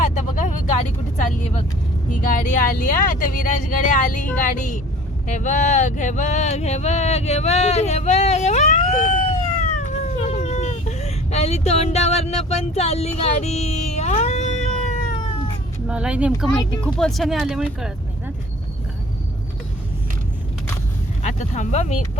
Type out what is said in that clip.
आता बघा, ही गाडी कुठे चालली आहे बघ. ही गाडी आली हा, आता विराजगडे आली ही गाडी. हे बघ, हे बघ, हे बघ, हे बघ, हे बघ, हे बघ. आणि तोंडावरनं पण चालली गाडी आ. मलाही नेमकं माहिती, खूप वर्षांनी आल्यामुळे कळत नाही ना ते. आता थांबा मी.